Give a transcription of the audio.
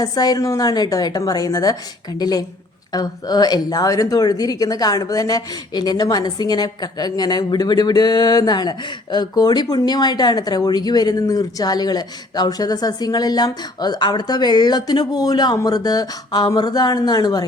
രസമായിരുന്നു എന്നാണ് കേട്ടോ ഏട്ടൻ പറയുന്നത്. കണ്ടില്ലേ, എല്ലാവരും തൊഴുതിരിക്കുന്ന കാണുമ്പോൾ തന്നെ എന്റെ മനസ്സിങ്ങനെ ഇങ്ങനെ വിട് വിട് വിട് എന്നാണ്. കോടി പുണ്യമായിട്ടാണ് അത്ര ഒഴുകി വരുന്ന നീർച്ചാലുകൾ, ഔഷധ സസ്യങ്ങളെല്ലാം അവിടുത്തെ വെള്ളത്തിന് പോലും അമൃതാണെന്നാണ് പറയുന്നത്.